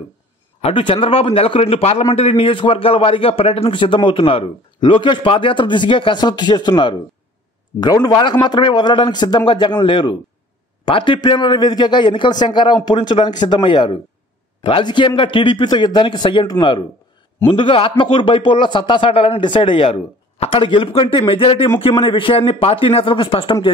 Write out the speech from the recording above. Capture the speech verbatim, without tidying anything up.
అటు చంద్రబాబు నెలకు రెండు పార్లమెంటరీ నియోజకవర్గాల వారీగా పర్యటనకు సిద్ధమవుతున్నారు. లోకేష్ పాదయాత్ర దిశగా కసరత్తు చేస్తున్నారు. గ్రౌండ్ వాళ్లకు మాత్రమే వదలడానికి సిద్ధంగా జగన్ లేరు. పార్టీ ప్లీనరీ వేదికగా ఎన్నికల శంఖారావం పూరించడానికి సిద్ధమయ్యారు. రాజకీయంగా టీడీపీతో యుద్ధానికి సై అంటున్నారు. ముందుగా ఆత్మకూరు బైపోల్లో సత్తా సాటాలని డిసైడ్ అయ్యారు. అక్కడ గెలుపు కంటే మెజారిటీ ముఖ్యమనే విషయాన్ని పార్టీ నేతలకు స్పష్టం చేశారు.